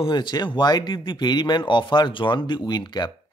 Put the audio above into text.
হয়েছে, why did the ferryman offer John the wind cap?